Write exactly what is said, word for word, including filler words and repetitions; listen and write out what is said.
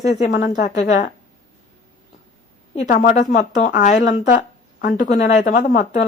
వేసేసి మనం చక్కగా ఈ టమాటాస్ మొత్తం ఆయిల్ అంతా అంటుకునేలా అయితే మాత్రం మొత్తం.